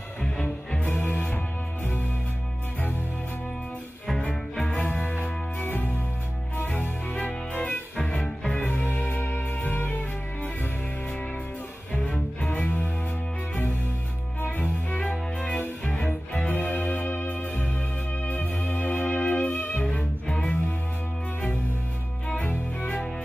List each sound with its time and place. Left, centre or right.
0.8 s music: left
4.7 s music: left
11.9 s cello: left
12.5 s music: left
14.6 s cello: left
15.8 s music: left
16.4 s music: left
20.2 s music: centre
22.3 s music: left